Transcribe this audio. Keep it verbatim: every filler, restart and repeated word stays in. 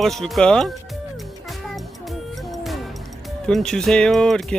줄까? 아빠 돈 줘. 돈 주세요. 이렇게.